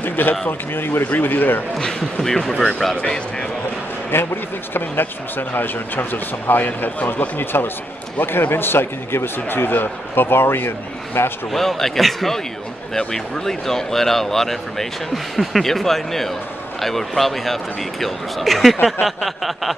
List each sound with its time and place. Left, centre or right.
0.0 s a sound: left
0.5 s a man's voice: left
1.0 s a man's voice: left
1.8 s speech: centre
4.1 s speech: left
5.5 s a man's voice: left
11.5 s speech: centre